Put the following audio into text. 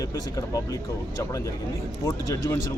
చెప్పేసి ఇక్కడ పబ్లిక్ చెప్పడం జరిగింది. Court judgements.